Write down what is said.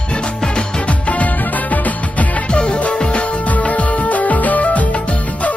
(no speech)